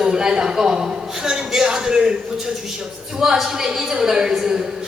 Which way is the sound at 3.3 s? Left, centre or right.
Centre.